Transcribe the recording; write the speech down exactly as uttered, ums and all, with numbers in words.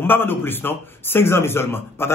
M pa mande w plis non, senk zanmi seulement.